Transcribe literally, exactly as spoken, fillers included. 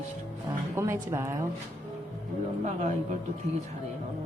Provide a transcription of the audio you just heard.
아, 꼬매지 마요. 우리 엄마가 이걸 또 되게 잘해요.